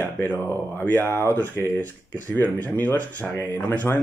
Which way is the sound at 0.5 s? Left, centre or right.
Left.